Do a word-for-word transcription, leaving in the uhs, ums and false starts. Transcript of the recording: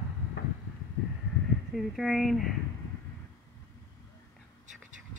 See the drain?